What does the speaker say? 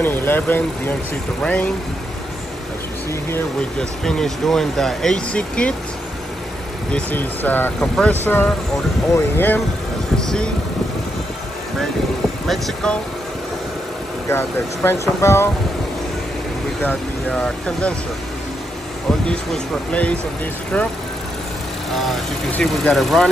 2011 GMC Terrain. As you see here, we just finished doing the AC kit. This is compressor or the OEM, as you see, made in Mexico. We got the expansion valve, and we got the condenser. All this was replaced on this truck. As you can see, we got it running.